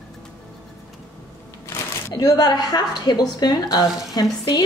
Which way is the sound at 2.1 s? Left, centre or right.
Left.